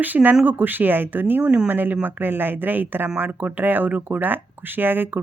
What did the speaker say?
ನನಗೂ ಖುಷಿ ಆಯಿತು. ನೀವು ನಿಮ್ಮ ಮನೇಲಿ ಮಕ್ಕಳೆಲ್ಲ ಇದ್ದರೆ ಈ ಥರ ಮಾಡಿಕೊಟ್ರೆ ಅವರು ಕೂಡ ಖುಷಿಯಾಗಿ.